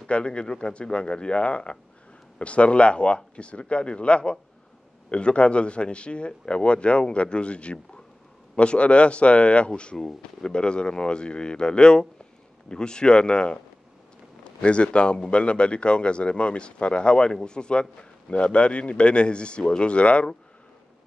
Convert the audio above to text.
Sirikali ngedjo kantsi ndo angalia. Risa rilahwa, kisirikali rilahwa, edjo kandza zifanyishihe, yapvo wadjau ngadjo zidjibu. Masuala yasaya yahusu le baraza la mawaziri la leo, lihusiana neze taabu mbali na mbali ikao ngaziremao misafara hawani hususwan na baharini baina hezisiwa zo ziraru.